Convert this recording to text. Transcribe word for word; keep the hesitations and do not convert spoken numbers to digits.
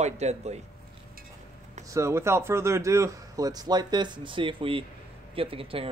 Quite deadly. So without further ado, let's light this and see if we get the container.